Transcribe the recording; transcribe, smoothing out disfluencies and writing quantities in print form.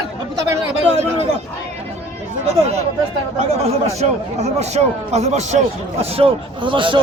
500, 500, 500, 500, 500, 500।